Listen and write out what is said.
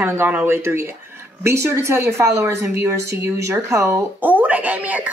Haven't gone all the way through yet. Be sure to tell your followers and viewers to use your code. Oh, they gave me a